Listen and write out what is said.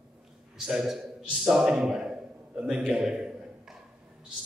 He said, just start anywhere and then go everywhere. Just